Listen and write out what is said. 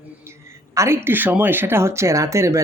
আরেকটি সময়, সেটা হচ্ছে রাতের বেলা।